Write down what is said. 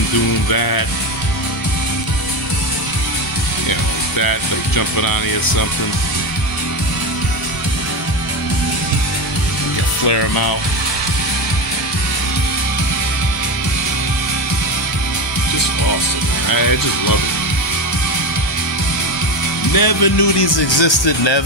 Doing that. You know, like that, like jumping on you or something. You can flare them out. Just awesome, man. I just love it. Never knew these existed. Never.